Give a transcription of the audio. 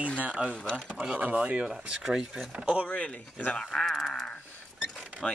Lean that over. I got the light. Feel that scraping. Oh really? Is that like ah? Right.